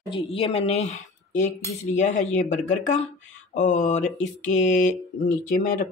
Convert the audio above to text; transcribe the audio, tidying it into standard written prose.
जी ये मैंने एक पीस लिया है ये बर्गर का, और इसके नीचे मैं।